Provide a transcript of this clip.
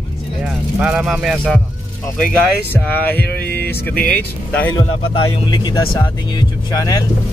Ayan, para mamaya sa ano. Okay guys, here is KTH. Dahil wala pa tayong likida sa ating YouTube channel.